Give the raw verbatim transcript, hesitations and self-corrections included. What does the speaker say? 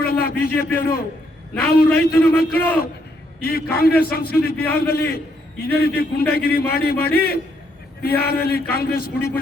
ಬಿಜೆಪಿಯವರು, ನಾವು ರೈತನ ಮಕ್ಕಳು. ಈ ಕಾಂಗ್ರೆಸ್ ಸಂಸ್ಕೃತಿ ಬಿಹಾರದಲ್ಲಿ ಇದೇ ರೀತಿ ಗುಂಡಾಗಿರಿ ಮಾಡಿ ಮಾಡಿ ಬಿಹಾರದಲ್ಲಿ ಕಾಂಗ್ರೆಸ್ ಪುಡಿ ಪುಡಿ.